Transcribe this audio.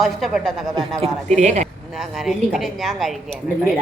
ഇഷ്ടപ്പെട്ടെന്നൊക്കെ തന്നെ പറഞ്ഞു. അങ്ങനെ പിന്നെ ഞാൻ കഴിക്കുകയാണ്.